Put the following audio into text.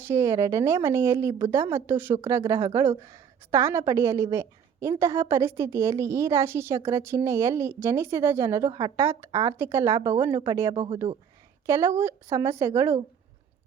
ರಾಶಿಯ ಎರಡನೇ ಮನೆಯಲ್ಲಿ ಬುಧ ಮತ್ತು ಶುಕ್ರ ಗ್ರಹಗಳು ಸ್ಥಾನ ಪಡೆಯಲಿವೆ. ಇಂತಹ ಪರಿಸ್ಥಿತಿಯಲ್ಲಿ ಈ ರಾಶಿಚಕ್ರ ಚಿಹ್ನೆಯಲ್ಲಿ ಜನಿಸಿದ ಜನರು ಹಠಾತ್ ಆರ್ಥಿಕ ಲಾಭವನ್ನು ಪಡೆಯಬಹುದು. ಕೆಲವು ಸಮಸ್ಯೆಗಳು.